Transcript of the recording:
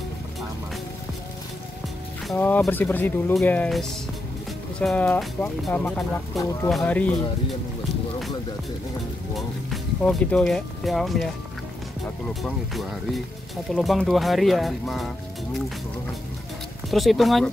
Pertama. Oh, bersih-bersih dulu guys. Bisa makan waktu 2 hari. Oh gitu ya, ya Om ya. Satu lubang ya 2 hari. Satu lubang 2 hari ya. 5, 10, kan. Terus hitungan.